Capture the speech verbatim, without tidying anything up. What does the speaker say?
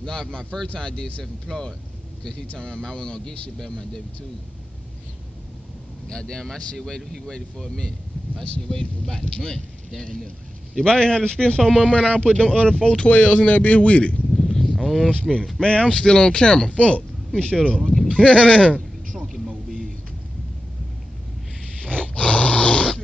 Nah, my first time I did self-employed, cause he told me I wasn't gonna get shit back my W two. Goddamn, my shit waited. He waited for a minute. My shit waited for about a month. Down there. If I ain't had to spend so much money, I put them other four twelves in that bitch with it. I don't wanna spend it. Man, I'm still on camera. Fuck. Let me shut up. Trunking Mobile.